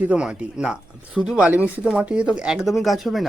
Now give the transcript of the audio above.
মাটি না, শুধু বালি মিশ্রিত মাটি তো একদমই গাছ হবে না।